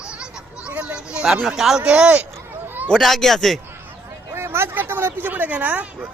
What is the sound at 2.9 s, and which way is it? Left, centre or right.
Speech, centre.